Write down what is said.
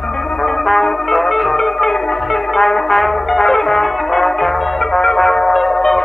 (no speech)